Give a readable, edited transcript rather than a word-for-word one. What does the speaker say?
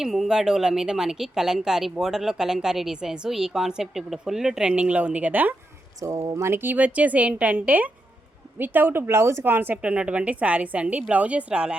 ముంగాడోల మీద మనకి కలంకారీ బోర్డర్లో కలంకారీ డిజైన్స్. ఈ కాన్సెప్ట్ ఇప్పుడు ఫుల్ ట్రెండింగ్లో ఉంది కదా. సో మనకి ఇవి వచ్చేసి ఏంటంటే without blouse concept ఉన్నటువంటి శారీస్ అండి. బ్లౌజెస్ రాలే.